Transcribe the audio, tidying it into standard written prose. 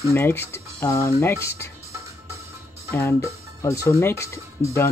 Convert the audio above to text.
Next, next, and also next, done.